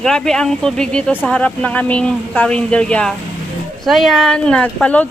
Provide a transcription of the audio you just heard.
Grabe ang tubig dito sa harap ng aming karinderya. So ayan, nagpa-load.